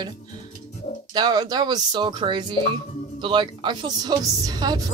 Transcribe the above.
That was so crazy. But like, I feel so sad for